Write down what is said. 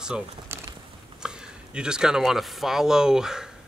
So you just kind of want to follow